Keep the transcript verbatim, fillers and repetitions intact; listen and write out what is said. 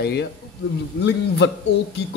Cái linh vật Okiko.